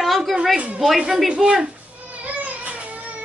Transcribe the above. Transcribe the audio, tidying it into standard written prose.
Uncle Rick's boyfriend before?